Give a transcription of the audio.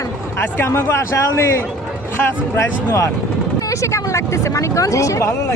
আজকে আমাকে আসা হলে ফার্স্ট প্রাইজ নেওয়ার। এসে কেমন লাগতেছে মানিকগঞ্জ এসে? খুব ভালো।